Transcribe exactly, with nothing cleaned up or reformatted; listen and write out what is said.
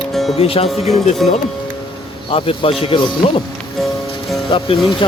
Bugün şanslı günündesin oğlum. Afiyet bal şeker olsun oğlum. Rabbim imkan.